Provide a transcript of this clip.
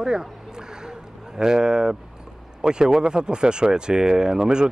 Όχι, εγώ δεν θα το θέσω έτσι. Νομίζω.